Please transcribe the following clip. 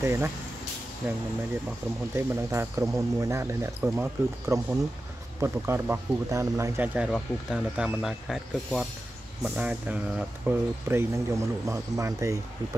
ទេណា នឹងមិនមែនជារបស់ក្រុមហ៊ុនទេ។ មិនដឹងថាក្រុមហ៊ុនមួយណាដែលអ្នកធ្វើមក គឺក្រុមហ៊ុនពិតប្រាកដរបស់គូបតា តំណាងចែកចាយរបស់គូបតានៅតាមបណ្ដាខេត្ត គឺគាត់មិនអាចធ្វើព្រៃនឹងយកមកលក់មកបានទេ គឺ។